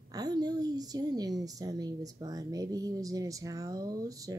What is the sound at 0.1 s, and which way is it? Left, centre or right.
A woman's voice, centre.